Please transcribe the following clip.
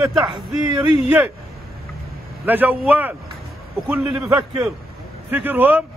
تحذيرية لجوال وكل اللي بفكر فكرهم.